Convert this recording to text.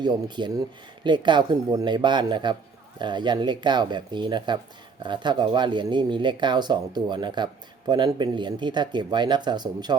ยมเขียนเลข 9 ขึ้นบนในบ้านนะครับ ยันเลข 9 แบบนี้นะครับถ้ากับว่าเหรียญนี้มีเลข 9 2 ตัวนะครับ เพราะนั้นเป็นเหรียญที่ถ้าเก็บไว้นักสะสมชอบ